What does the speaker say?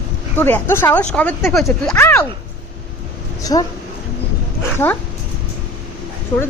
তোর এত সাহস কবে থেকে হয়েছে? তুই আউ সর সর সরে।